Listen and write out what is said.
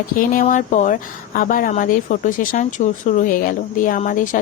খেয়ে নেওয়ার পর আবার আমাদের ফটো সেশন শুরু হয়ে গেল। দিয়ে আমাদের সাথে।